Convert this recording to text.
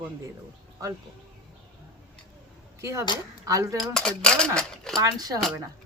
লবণ দিয়ে দেবো অল্প। কি হবে, আলুটা এখন সেদ্ধ হবে না, পানসে হবে না।